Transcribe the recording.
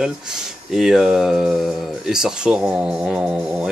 Et ça ressort en